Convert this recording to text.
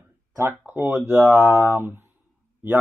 Tako da, ja